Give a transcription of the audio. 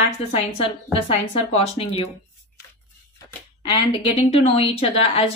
The signs are cautioning you. And getting to know each other as.